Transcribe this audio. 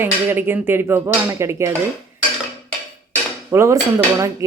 எங்கே கிடைக்குதுன்னு தேடி பார்ப்போம், ஆனால் கிடைக்காது. உழவர் சந்தை போனால்.